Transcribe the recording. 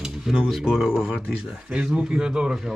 Многу споро го вртиш, да. Фейсбук е добро.